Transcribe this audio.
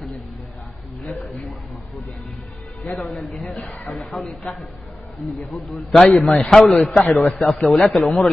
ولاة الأمور المفروض يعني يدعو إلى الجهاد أو يحاولوا يتحدوا إن اليهود دول. طيب ما يحاولوا يتحدوا، بس أصل ولاة الأمور.